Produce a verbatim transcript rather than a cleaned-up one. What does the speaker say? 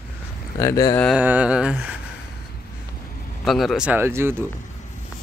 Ada pengeruk salju tuh.